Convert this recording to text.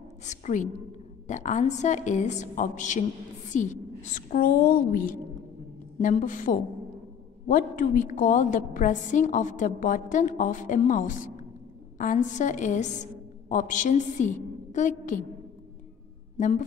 screen? The answer is option C, scroll wheel. Number 4. What do we call the pressing of the button of a mouse? Answer is option C, clicking. Number